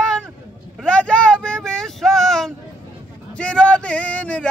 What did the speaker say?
রাজা বিভীষণ চিরদিন।